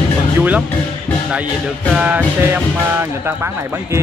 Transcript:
Mình vui lắm, tại vì được xem người ta bán này bán kia.